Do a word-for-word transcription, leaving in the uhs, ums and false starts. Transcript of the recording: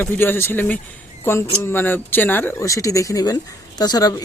Video আছে ছেলে মেয়ে কোন মানে চেনার, ও সেটি দেখে নেবেন। তাছাড়া।